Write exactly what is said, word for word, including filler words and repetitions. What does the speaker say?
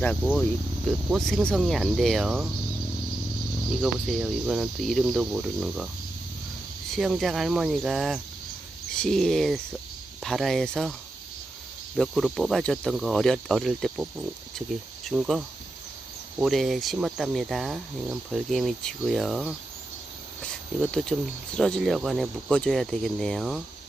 라고 그 꽃 생성이 안 돼요. 이거 보세요. 이거는 또 이름도 모르는 거. 수영장 할머니가 시에서 발아에서 몇 그루 뽑아줬던 거, 어려, 어릴 때 뽑은 저기 준 거 올해 심었답니다. 이건 벌개미취고요. 이것도 좀 쓰러지려고 하네. 묶어줘야 되겠네요.